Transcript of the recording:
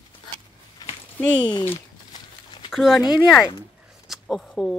นี่ เครือนี้เนี่ย โอ้โห